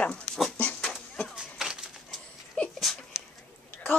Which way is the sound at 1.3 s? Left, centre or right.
Centre.